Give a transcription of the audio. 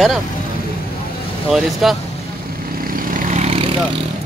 है ना? और इसका?